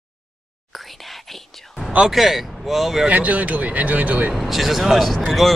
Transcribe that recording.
Green hair angel. Okay, well we are Angelina Jolie. Angelina Jolie. She's just no, we're going.